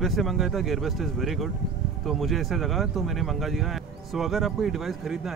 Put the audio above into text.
से मंगाया था, GearBest is very good, तो मुझे ऐसा लगा तो मैंने मंगा दिया। सो अगर आपको ये डिवाइस खरीदना